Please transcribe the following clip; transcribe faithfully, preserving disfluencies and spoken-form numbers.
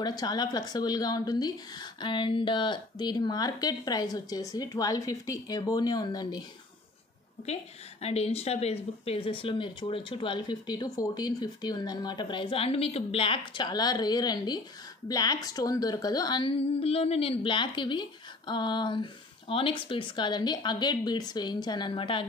కూడా చాలా ఫ్లెక్సిబుల్గా ఉంటుంది. అండ్ దీని మార్కెట్ ప్రైస్ వచ్చేసి ట్వెల్వ్ ఫిఫ్టీ ఎబోనే ఉందండి. ఓకే, అండ్ ఇన్స్టా ఫేస్బుక్ పేజెస్లో మీరు చూడొచ్చు, twelve fifty to fourteen fifty ఉందన్నమాట ప్రైస్. అండ్ మీకు బ్లాక్ చాలా రేర్ అండి, బ్లాక్ స్టోన్ దొరకదు. అందులోనే నేను బ్లాక్ ఇవి ఆనెక్స్ బీడ్స్ కాదండి, అగేట్ బీడ్స్ వేయించాను అనమాట.